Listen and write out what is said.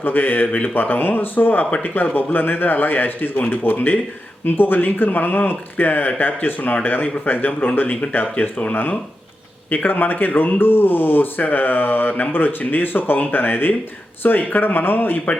లోకి వెళ్ళిపోతాము. సో ఆ పర్టికులర్ బబుల్ అనేది అలాగే యాస్టీస్గా ఉండిపోతుంది. ఇంకొక లింక్ని మనం ట్యాప్ చేస్తున్నాం అంటే కనుక, ఇప్పుడు ఫర్ ఎగ్జాంపుల్ రెండో లింక్ని ట్యాప్ చేస్తూ ఉన్నాను. ఇక్కడ మనకి రెండు నెంబర్ వచ్చింది. సో కౌంట్ అనేది. సో ఇక్కడ మనం ఈ